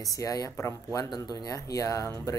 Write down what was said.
Ya, perempuan tentunya yang.